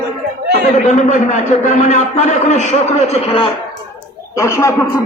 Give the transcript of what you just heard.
আপনাকে ধন্যবাদ জানাচ্ছি। তার মানে আপনার এখনো শখ রয়েছে খেলার। একসময় আপনি।